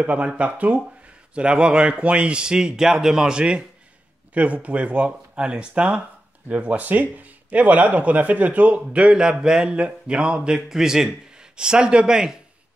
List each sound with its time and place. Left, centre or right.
0.0 s a man's voice: right